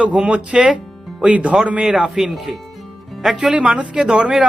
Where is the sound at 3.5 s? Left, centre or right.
Right.